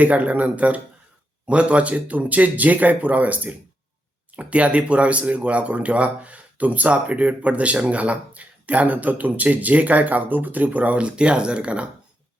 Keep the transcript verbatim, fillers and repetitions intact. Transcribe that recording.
काढल्यानंतर महत्त्वाचे तुमचे जे काही पुरावे असतील ते आधी पुरावे सगळे गोळा करून ठेवा. तुमचं अफिडेविट पटदर्शन घाला. त्यानंतर तुमचे जे काय कागदोपत्री पुरावे ते हजर करा.